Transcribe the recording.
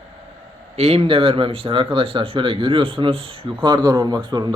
Eğim de vermemişler arkadaşlar. Şöyle görüyorsunuz. Yukarı doğru olmak zorunda.